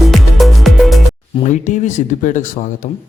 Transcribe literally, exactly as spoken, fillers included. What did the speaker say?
MyTV సిద్దిపేటకు స్వాగతం.